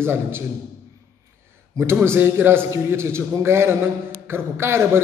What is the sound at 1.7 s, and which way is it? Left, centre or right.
A man's voice, right.